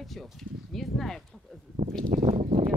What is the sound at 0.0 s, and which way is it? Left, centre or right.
Speech, centre.